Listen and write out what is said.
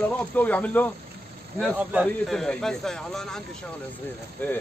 رقبته ويعمل له نفس طريقه إلهي. بس هلا أنا عندي شغله صغيرة. إيه.